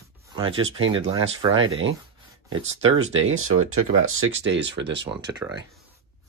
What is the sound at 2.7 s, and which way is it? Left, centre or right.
Speech, right.